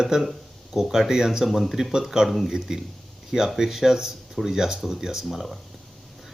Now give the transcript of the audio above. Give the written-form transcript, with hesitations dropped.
तर कोकाटे यांचं मंत्रिपद काढून घेतील ही अपेक्षाच थोडी जास्त होती असं मला वाटतं.